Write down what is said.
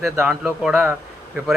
దాంట్లో కూడా.